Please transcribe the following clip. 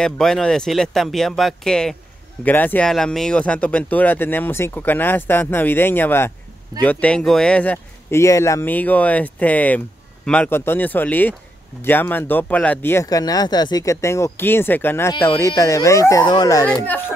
Es bueno decirles también, va, que gracias al amigo Santos Ventura tenemos 5 canastas navideñas, va. Yo tengo esa y el amigo Marco Antonio Solís ya mandó para las 10 canastas, así que tengo 15 canastas ahorita de 20 dólares.